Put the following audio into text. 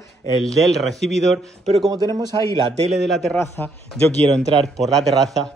el del recibidor, pero como tenemos ahí la tele de la terraza, yo quiero entrar por la terraza.